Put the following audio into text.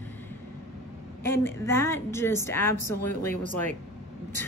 And that just absolutely was like,